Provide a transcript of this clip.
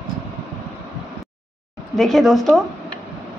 देखिए दोस्तों,